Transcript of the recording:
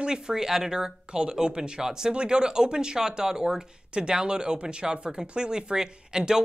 Free editor called OpenShot. Simply go to openshot.org to download OpenShot for completely free, and don't